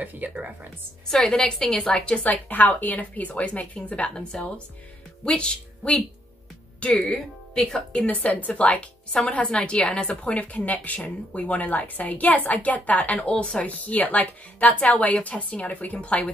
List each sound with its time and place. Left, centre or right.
0.0 s speech: right
1.0 s speech: centre
2.0 s a woman's voice: left
8.1 s a woman's voice: left